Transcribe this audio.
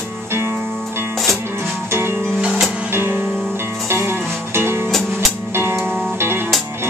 (no speech)